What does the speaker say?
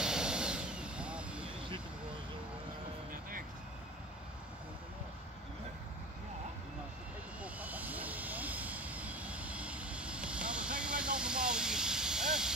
Je ziet hem gewoon zo. Net echt. Ja. Nou, wat zeggen wij dan normaal hier? Hè?